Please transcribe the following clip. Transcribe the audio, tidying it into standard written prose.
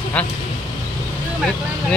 Hả?